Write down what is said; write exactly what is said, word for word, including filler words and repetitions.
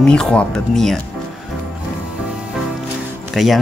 มีขอบแบบนี้ ก็ยัง